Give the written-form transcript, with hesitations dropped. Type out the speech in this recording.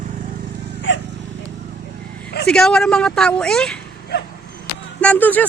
Sigawan ng mga tao eh. Nandun siya.